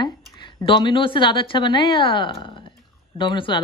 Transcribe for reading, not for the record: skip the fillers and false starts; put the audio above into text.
Domino's से ज़्यादा अच्छा बना है या डोमिनोज से ज़्यादा?